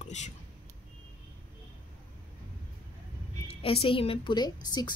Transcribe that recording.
Crochet. ऐसे ही मैं पूरे 6